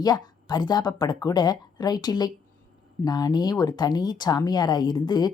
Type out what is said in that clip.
ஐயா பரிதாபப்படக்கூட ரைட் இல்லை. நானே ஒரு தனி சாமியாராக இருந்து.